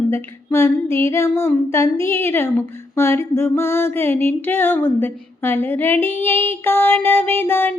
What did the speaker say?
உந்தன் மந்திரமும் தந்திரமும் மருந்துமாக நின்ற உந்தன் மலரடியை காணவேதான்.